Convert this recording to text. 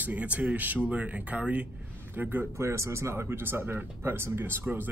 Interior, Shuler, and Kyrie, they're good players, so it's not like we're just out there practicing against scrubs.